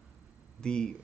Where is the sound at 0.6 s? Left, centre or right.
Centre.